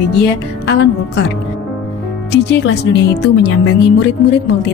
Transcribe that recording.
Norwegia, Alan Walker. DJ kelas dunia itu menyambangi murid-murid multi.